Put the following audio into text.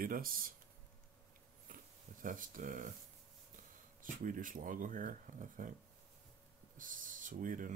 Adidas. It has the Swedish logo here, I think. Sweden.